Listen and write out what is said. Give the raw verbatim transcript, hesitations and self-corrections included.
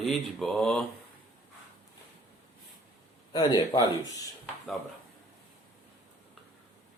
Bo... A nie, pali już. Dobra.